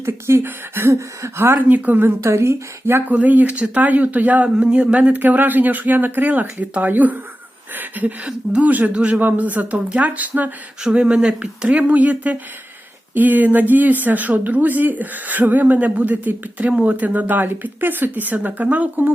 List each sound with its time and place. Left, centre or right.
0.0 s speech: right
1.5 s speech: right
3.1 s speech: right